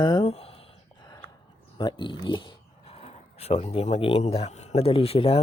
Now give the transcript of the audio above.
Maigi. So, hindi mag-iinda. Madali silang.